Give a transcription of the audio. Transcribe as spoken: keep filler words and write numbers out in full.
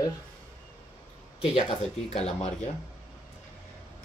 Και για καθετή καλαμάρια.